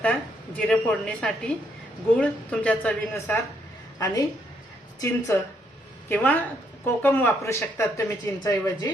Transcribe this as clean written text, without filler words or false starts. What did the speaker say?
आता जिरे फोडणीसाठी गूळ तुमच्या चवीनुसार आणि चिंच किंवा कोकम वापरू शकतात तुम्ही चिंचऐवजी.